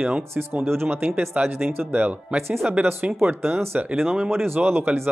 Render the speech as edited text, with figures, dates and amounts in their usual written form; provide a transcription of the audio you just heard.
Que se escondeu de uma tempestade dentro dela. Mas sem saber a sua importância, ele não memorizou a localização.